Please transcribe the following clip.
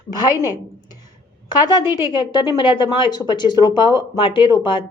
ભાઈને ખાતા દીઠ 1 હેક્ટરની મર્યાદામાં 125 રોપાઓ માટે રોપા.